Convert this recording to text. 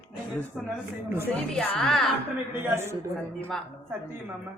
நீங்க எது சொன்னாலும் செய்வேன். செய்வியா? மாற்றமே கிடையாது. சத்தியமா? சத்தியம் அம்மா.